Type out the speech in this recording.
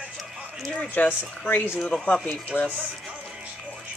You're just a crazy little puppy, Bliss.